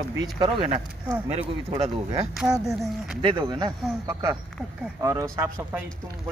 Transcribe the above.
बीज करोगे ना? हाँ। मेरे को भी थोड़ा दोगे? हाँ, दे देंगे। दे दोगे ना? हाँ। पक्का? पक्का। और साफ सफाई तुम।